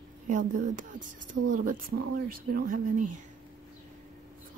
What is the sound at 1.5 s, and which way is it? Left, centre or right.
A woman's voice, right.